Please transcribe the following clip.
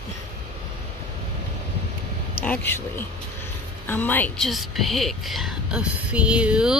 Actually, I might just pick a few.